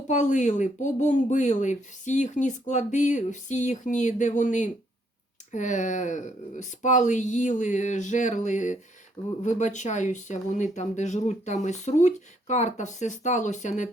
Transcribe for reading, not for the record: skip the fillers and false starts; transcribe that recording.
Попалили, побомбили всі їхні склади, всі їхні, де вони спали, їли, жерли, вибачаюся, вони там, де жруть, там і сруть. Карта все сталося не.